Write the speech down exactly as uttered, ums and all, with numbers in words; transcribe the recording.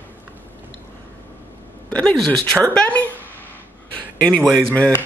That nigga just chirp at me? Anyways, man.